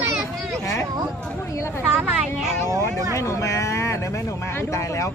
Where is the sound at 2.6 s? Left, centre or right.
Right.